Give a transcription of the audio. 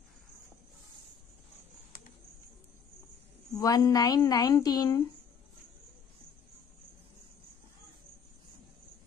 1 9 19.